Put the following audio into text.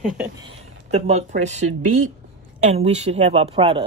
The Mugpress should beep and we should have our product.